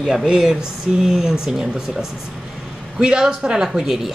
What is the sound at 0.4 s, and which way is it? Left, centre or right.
A woman's voice, centre.